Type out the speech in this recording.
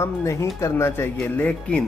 नहीं करना चाहिए, लेकिन।